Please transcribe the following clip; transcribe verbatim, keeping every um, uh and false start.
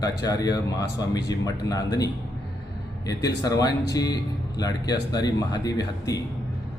आचार्य महास्वामीजी मठ नांदणी येथील सर्वांची लाडकी असणारी महादेवी हत्ती.